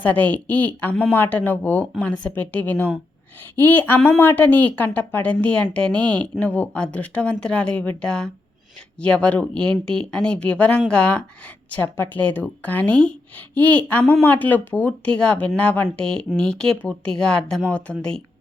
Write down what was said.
సరే, ఈ అమ్మ మాట నువ్వు మనసు పెట్టి విను. ఈ అమ్మ మాట నీ కంట పడింది అంటేనే నువ్వు అదృష్టవంతురాలివి బిడ్డ. ఎవరు ఏంటి అని వివరంగా చెప్పట్లేదు, కానీ ఈ అమ్మ మాటలు పూర్తిగా విన్నావంటే నీకే పూర్తిగా అర్థమవుతుంది.